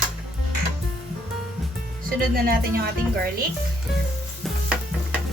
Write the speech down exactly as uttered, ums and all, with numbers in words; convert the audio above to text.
Sunod na natin yung ating garlic.